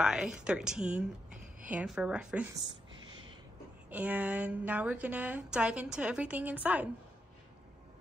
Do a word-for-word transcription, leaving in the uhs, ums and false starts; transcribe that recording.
By thirteen hand for reference. And now we're gonna dive into everything inside.